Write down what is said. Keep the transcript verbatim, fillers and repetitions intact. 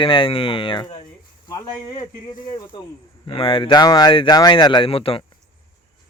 నీ. అది మళ్ళీ ఇది తిరిగి తిరిగి మొత్తం. మరి జామ, అది జామ అయింది అలా అది మొత్తం.